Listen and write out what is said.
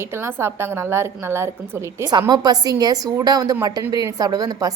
நைட்டெல்லாம் சாப்பிட்டாங்க, நல்லா இருக்கு நல்லா இருக்குன்னு சொல்லிட்டு. செம்ம பசிங்க. சூடாக வந்து மட்டன் பிரியாணி சாப்பிடவே அந்த பசி.